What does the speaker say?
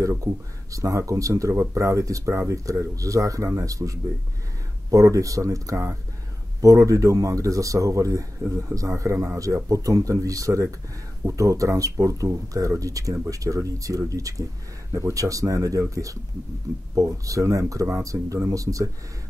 Roku snaha koncentrovat právě ty zprávy, které jdou ze záchranné služby, porody v sanitkách, porody doma, kde zasahovali záchranáři a potom ten výsledek u toho transportu té rodičky nebo ještě rodící rodičky nebo časné nedělky po silném krvácení do nemocnice.